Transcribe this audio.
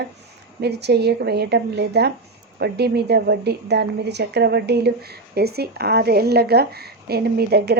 మీరు చెయ్యి వేయటం లేదా? వడ్డీ మీద వడ్డీ, దాని మీద చక్ర వడ్డీలు వేసి 6 ఏళ్లుగా నేను మీ దగ్గర.